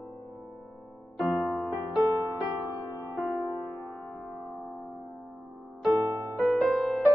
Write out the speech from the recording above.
(no speech)